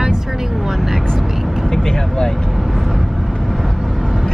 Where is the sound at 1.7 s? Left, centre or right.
Centre.